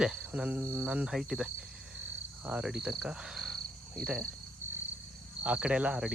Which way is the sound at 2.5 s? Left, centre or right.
Centre.